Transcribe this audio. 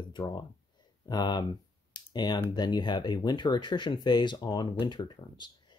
Withdrawn. And then you have a winter attrition phase on winter turns.